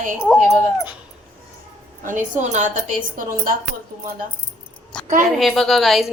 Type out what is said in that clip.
आहे हे बघा. आणि सोना आता टेस्ट करून दाखवल तुम्हाला. तर हे बघा गाईज.